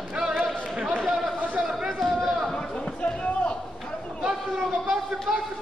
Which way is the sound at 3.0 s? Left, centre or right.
Left.